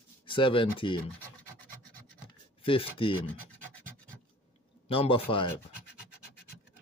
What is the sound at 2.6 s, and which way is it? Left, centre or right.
Speech, centre.